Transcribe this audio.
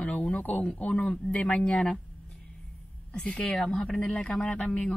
Lo 1 con 1 de mañana. Así que vamos a prender la cámara también.